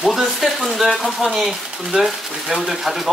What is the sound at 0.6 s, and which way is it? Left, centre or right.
Speech, centre.